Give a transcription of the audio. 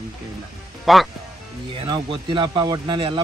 ಇಲ್ಲ. ಏನೋ ಗೊತ್ತಿಲ್ಲಪ್ಪ, ಒಟ್ನಲ್ಲಿ ಎಲ್ಲ.